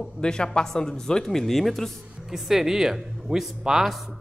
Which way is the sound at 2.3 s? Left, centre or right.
Centre.